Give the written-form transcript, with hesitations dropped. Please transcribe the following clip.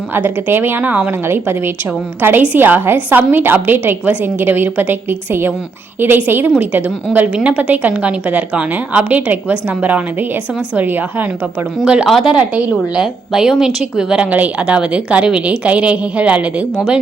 அதற்கு தேவையான ஆவணங்களை பதிவேற்றவும். கடைசியாக submit update request என்கிற விருப்பத்தை கிளிக் செய்யவும். இதை செய்து முடித்ததும் உங்கள் விண்ணப்பத்தை கண்காணிப்பதற்கான அப்டேட் ரெக்வஸ்ட் நம்பரானது SMS வழியாக அனுப்பப்படும். உங்கள் ஆதார் அட்டையில் உள்ள பயோமெட்ரிக் விவரங்களை, அதாவது கருவிழி, கைரேகைகள் அல்லது மொபைல்